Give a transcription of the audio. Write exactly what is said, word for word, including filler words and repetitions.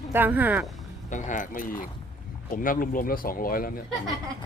ต่างหาก ต่างหากมาอีก ผมนับรวมๆแล้วสองร้อยแล้วเนี่ยตอนนี้